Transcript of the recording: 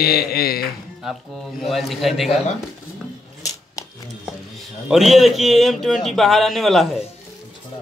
आपको मोबाइल दिखाई देगा। और ये देखिए M20 बाहर आने वाला है।